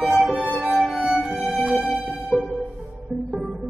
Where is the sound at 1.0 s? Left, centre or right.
Centre.